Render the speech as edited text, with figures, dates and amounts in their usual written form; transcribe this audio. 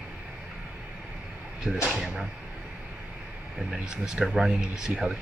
to this camera. And then he's going to start running, and you see how the